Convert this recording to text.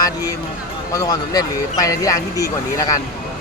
ทีมประสบความสำเร็จหรือไปในทิศทางที่ดีกว่านี้แล้วกัน